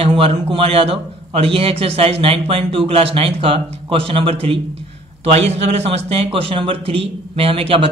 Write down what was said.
मैं हूं अरुण कुमार यादव और ये है exercise 9.2 class 9th का क्वेश्चन नंबर 3। तो आइए सबसे पहले समझते हैं क्वेश्चन नंबर 3 में हमें क्या।